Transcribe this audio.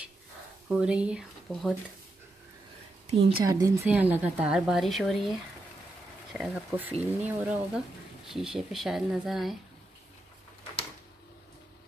हो रही है बहुत, 3-4 दिन से यहाँ लगातार बारिश हो रही है। शायद आपको फील नहीं हो रहा होगा, शीशे पे शायद नज़र आए।